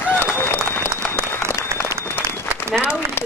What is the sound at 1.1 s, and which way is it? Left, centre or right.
Applause, right.